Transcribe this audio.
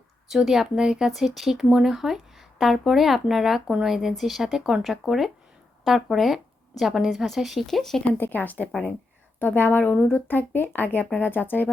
যদি আপনাদের কাছে ঠিক মনে হয় তারপরে আপনারা কোনো এজেন্সির সাথে কন্ট্রাক্ট করে তারপরে জাপানিজ ভাষা শিখে সেখান থেকে আসতে পারেন। তবে আমার অনুরোধ থাকবে, আগে আপনারা যাচাই।